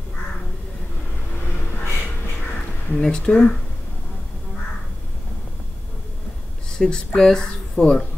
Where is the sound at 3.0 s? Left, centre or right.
Centre.